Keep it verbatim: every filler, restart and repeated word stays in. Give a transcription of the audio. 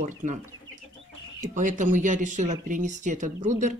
И поэтому я решила перенести этот брудер.